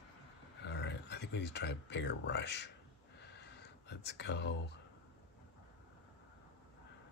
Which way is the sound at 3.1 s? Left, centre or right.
Left.